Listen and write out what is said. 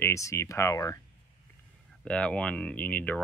AC power. That one you need to